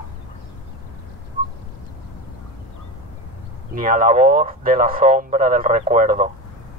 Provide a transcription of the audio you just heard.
Ni a la voz de la sombra del recuerdo.